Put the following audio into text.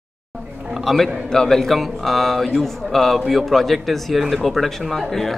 Amit, welcome. Your project is here in the co-production market.